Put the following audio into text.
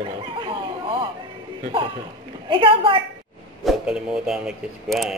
No? Oo. Ikaw, Bart. Huwag kalimutan mag-subscribe.